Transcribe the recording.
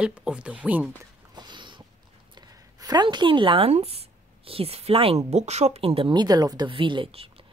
Of the wind. Franklin lands his flying bookshop in the middle of the village.